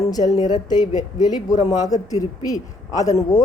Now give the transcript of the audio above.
மஞ்சள் நிறத்தை வெளிப்புறமாக திருப்பி அதன்.